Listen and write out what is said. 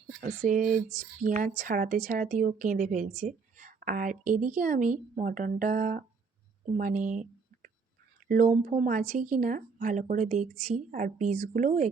সে পেঁয়াজ ছাড়াতে ছাড়াতেই ও কেঁদে ফেলছে। আর এদিকে আমি মটনটা মানে লোম ফোম আছে কি না ভালো করে দেখছি, আর পিসগুলোও।